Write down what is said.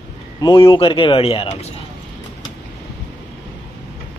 मुंह यूं करके बैठ जाए आराम से।